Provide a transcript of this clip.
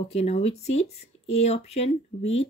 Okay, now which seeds? A option, wheat.